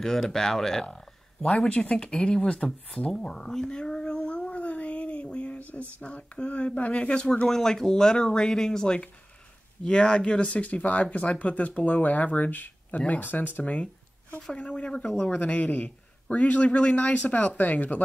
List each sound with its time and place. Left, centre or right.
0.0 s speech: centre; by 13.7 s left
14.4 s speech: centre